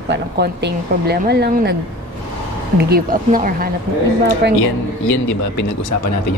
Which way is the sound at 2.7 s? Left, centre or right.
Right.